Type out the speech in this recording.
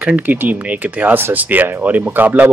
की टीम ने एक इतिहास रच दिया है और ये मुकाबला।